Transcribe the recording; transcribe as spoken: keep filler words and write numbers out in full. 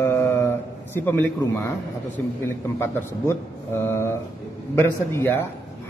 Si pemilik rumah atau si pemilik tempat tersebut eh, bersedia.